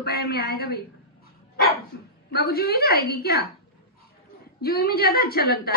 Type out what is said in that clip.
रुपए में आएगा भाई। बाबू जूही जाएगी क्या? जूही में ज्यादा अच्छा लगता है।